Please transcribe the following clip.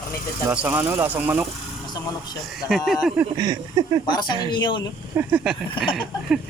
Lasang ano, lasang manok. Nasa manok siya. Saka, para siyang inihaw, no?